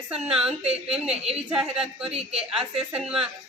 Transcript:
સેશનના અંતે તેમને એવી જાહેરાત કરી કે આ સેશનમાં